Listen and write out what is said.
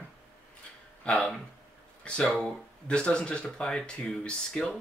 So this doesn't just apply to skills.